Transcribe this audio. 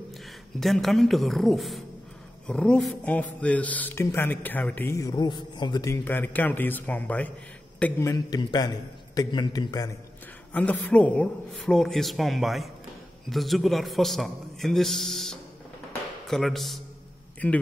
Then coming to the roof of this tympanic cavity, roof of the tympanic cavity is formed by tegmen tympani, and the floor is formed by the jugular fossa. In this colored